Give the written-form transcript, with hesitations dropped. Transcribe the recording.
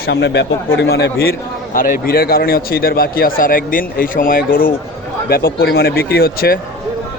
সামনে ব্যাপক পরিমাণে ভিড়, আর এই ভিড়ের কারণে হচ্ছে ঈদের বাকি আছে আর একদিন, এই সময় গরু ব্যাপক পরিমাণে বিক্রি হচ্ছে।